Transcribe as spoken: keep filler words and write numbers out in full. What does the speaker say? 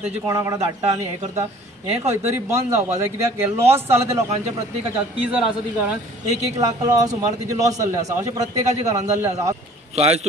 तेजी कोणा कोणा धाडटा आनी हें करता, हें खंय तरी बंद जावपा जाय. कित्याक हे लॉस जाला ते लोकांचे प्रत्येकाच्या. ती जर आसा ती घरान एक एक लाख सुमार तेजे लॉस जाल्ले आसा, अशें प्रत्येकाच्या घरान जाल्ले आसा. सो आयज.